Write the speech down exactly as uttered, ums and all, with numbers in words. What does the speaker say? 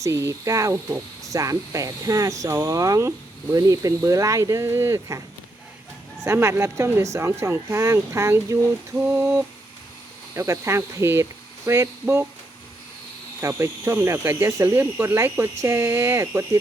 สี่เก้าหก สามแปดห้าสอง เบอร์นี้เป็นเบอร์ไลน์เด้อค่ะ สามารถรับชมได้สองช่องทางทาง YouTube แล้วก็ทางเพจ Facebook เข้าไปชมแล้วก็อย่าลืมกดไลค์กดแชร์กดติด